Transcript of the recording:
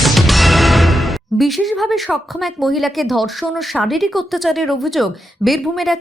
বিশেষভাবে সক্ষম এক মহিলাকে ধর্ষণ ও শারীরিক অত্যাচারের অভিযোগ বীরভূমের এক।